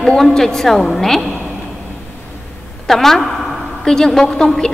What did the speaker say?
4.0 ណា។ តមកគឺយើងបូកខ្ទង់ភាគ។